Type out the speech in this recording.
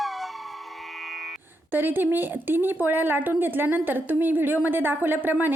तर इथे मी तिन्ही पोळ्या लाटून घेतल्यानंतर तुम्ही व्हिडिओमध्ये दाखवल्याप्रमाणे.